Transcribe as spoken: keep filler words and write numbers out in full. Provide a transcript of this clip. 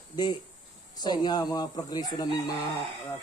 Di sa nga mga progreso namin mga.